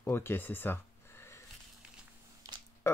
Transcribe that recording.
Ok, c'est ça.